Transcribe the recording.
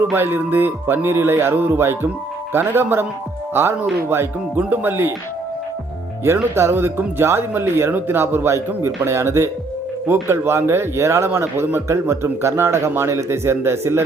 ரூபாயிலிருந்து பன்னீர் இலை 60 ரூபாய்க்கும், கனகாம்பரம் 600 ரூபாய்க்கும், குண்டுமல்லி 260க்கும், ஜாதி மல்லி 240 ரூபாய்க்கும் விற்பனையானது. பூக்கள் வாங்க ஏராளமான பொதுமக்கள் மற்றும் கர்நாடக மாநிலத்தை சேர்ந்த சில்லறை.